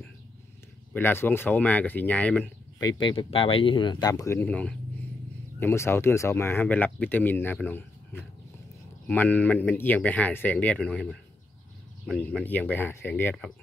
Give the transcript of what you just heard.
เวลาช่วงเช้ามาก็สิย้ายมันไปปะไว้นี่ตามพื้นพี่น้อง ยามมื้อเช้าตื่นเช้ามาให้ไปรับวิตามินนะพี่น้อง มันเอียงไปหาแสงแดดพี่น้อง เห็นบ่ มันเอียงไปหาแสงแดดครับ